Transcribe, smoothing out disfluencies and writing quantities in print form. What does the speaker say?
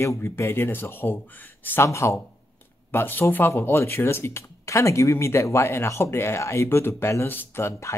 Rebellion as a whole, somehow. But so far from all the trailers, it kind of giving me that vibe, and I hope they are able to balance the entire